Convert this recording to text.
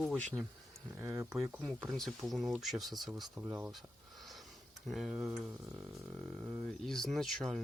По якому принципу воно взагалі все це виставлялося? Изначально.